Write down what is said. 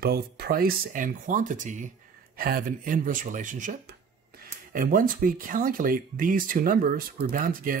Both price and quantity have an inverse relationship. And once we calculate these two numbers, we're bound to get